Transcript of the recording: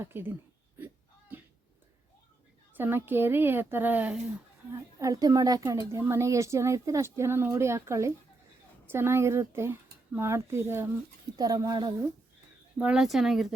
ಹಾಕಿದ್ದೀನಿ. ಚೆನ್ನಾಗಿ ಕೇರಿ ಆ ಥರ ಅಳತೆ ಮಾಡಿ ಹಾಕೊಂಡಿದ್ದೆ. ಮನೆಗೆ ಎಷ್ಟು ಜನ ಇರ್ತೀರ ಅಷ್ಟು ಜನ ನೋಡಿ ಹಾಕ್ಕೊಳ್ಳಿ, ಚೆನ್ನಾಗಿರುತ್ತೆ. ಮಾಡ್ತೀರ ಈ ಥರ ಮಾಡೋದು ಭಾಳ ಚೆನ್ನಾಗಿರ್ತದೆ.